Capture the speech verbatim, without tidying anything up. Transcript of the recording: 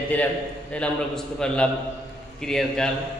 দিলাম। তাহলে আমরা বুঝতে পারলাম ক্রিয়ার কাল।